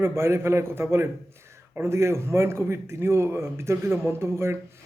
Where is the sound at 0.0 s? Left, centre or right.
Right.